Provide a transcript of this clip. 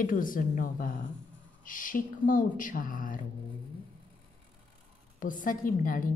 Jedu znova šikmou čáru, posadím na.